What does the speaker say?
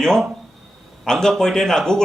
அங்கே போயிட்டு நான் கூகுள்.